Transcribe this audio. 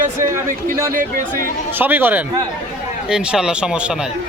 আমি কিনা নিয়ে বেশি। সবই করেন? হ্যাঁ। ইনশাল্লাহ, সমস্যা নাই।